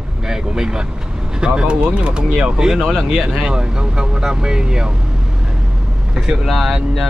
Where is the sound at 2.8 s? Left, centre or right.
Centre.